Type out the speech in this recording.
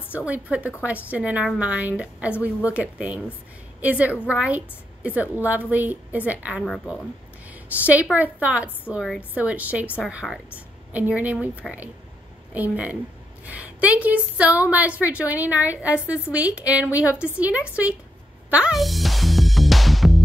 Constantly put the question in our mind as we look at things. Is it right? Is it lovely? Is it admirable? Shape our thoughts, Lord, so it shapes our heart. In your name we pray. Amen. Thank you so much for joining us this week, and we hope to see you next week. Bye.